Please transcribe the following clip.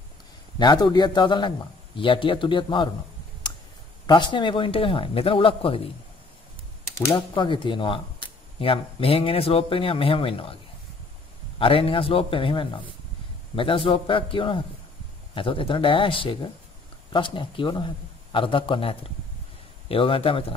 නැවත උඩියත් අවතල නැග්මක්. යටියත් උඩියත් මාරු වෙනවා. ප්‍රශ්නේ මේ පොයින්ට් එක මෙහෙමයි. මෙතන උලක් වගේ තියෙනවා. උලක් වගේ තියෙනවා. නිකන් මෙහෙන් එන ස්ලෝප් එක නිකන් මෙහෙම වෙනවා වගේ. අරෙන් නිකන් ස්ලෝප් එක මෙහෙම වෙනවා වගේ. මෙතන ස්ලෝප් එකක් කියවනවා හැකියි. නැතොත් එතන ඩෑෂ් එක ප්‍රශ්නයක් කියවනවා හැකියි. අර දක්වන්නේ නැතර. ඒ වගේම තමයි මෙතන.